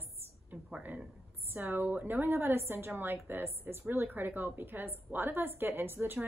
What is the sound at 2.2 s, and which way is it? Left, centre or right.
A woman's voice, right.